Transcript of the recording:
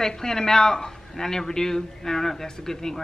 They plan them out, and I never do. And I don't know if that's a good thing or